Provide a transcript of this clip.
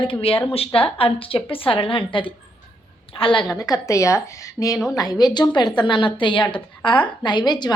వీరముష్ట అని చెప్పి సరళ అంటది. అలాగనక అత్తయ్య, నేను నైవేద్యం పెడుతున్నాను అత్తయ్య అంటది. నైవేద్యం?